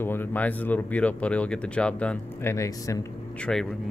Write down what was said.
Mine's a little beat up, but it'll get the job done. And a SIM tray.